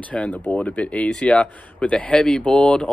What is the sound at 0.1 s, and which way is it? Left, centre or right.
Speech, left.